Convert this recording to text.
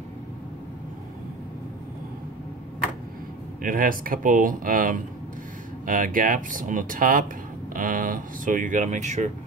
It has a couple gaps on the top, so you gotta make sure.